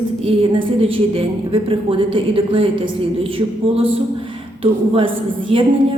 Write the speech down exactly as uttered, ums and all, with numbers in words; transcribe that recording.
І на слідуючий день ви приходите і доклеїте слідуючу полосу, то у вас з'єднання.